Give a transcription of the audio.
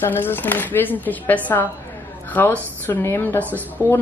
Dann ist es nämlich wesentlich besser rauszunehmen. Das ist